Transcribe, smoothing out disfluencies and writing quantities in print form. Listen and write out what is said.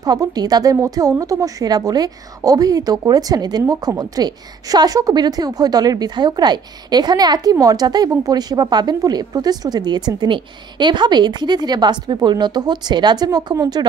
ভবনটি তাদের মধ্যে অন্যতম সেরা বলে অভিহিত করেছেন এদিন মুখ্যমন্ত্রী। শাসক বিরোধী উভয় দলের বিধায়করাই এখানে একই মর্যাদা এবং পরিষেবা পাবেন বলে প্রতিশ্রুতি দিয়েছেন তিনি। এভাবেই ধীরে ধীরে বাস্তবে পরিণত হচ্ছে রাজ্যের মুখ্যমন্ত্রী।